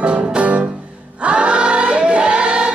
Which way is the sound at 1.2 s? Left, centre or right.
Right.